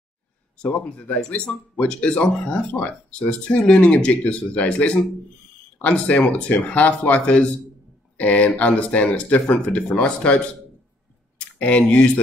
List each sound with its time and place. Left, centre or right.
0.6 s speech: centre